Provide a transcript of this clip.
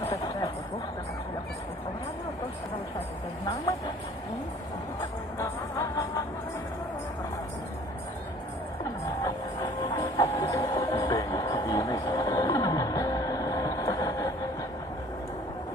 Це все послухати на хвилях Українського радіо, тож залишайтеся з нами і День війни.